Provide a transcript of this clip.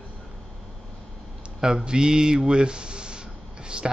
A V with